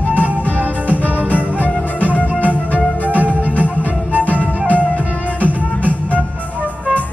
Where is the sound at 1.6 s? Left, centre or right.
Left.